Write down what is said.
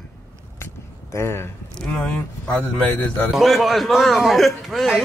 Damn. You know, I just made this other. Slow down, bro.